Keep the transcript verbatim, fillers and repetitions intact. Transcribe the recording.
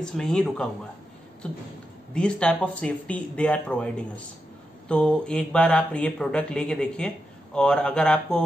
इसमें ही रुका हुआ है। तो this type of safety they are providing us. तो एक बार आप ये प्रोडक्ट लेके देखिए और अगर आपको।